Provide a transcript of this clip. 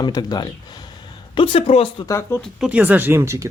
І так далі. Тут все просто, так, тут є зажимчики.